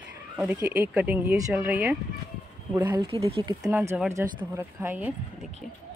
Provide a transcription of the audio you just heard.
और देखिए एक कटिंग ये चल रही है गुड़हल की, देखिए कितना ज़बरदस्त हो रखा है ये, देखिए।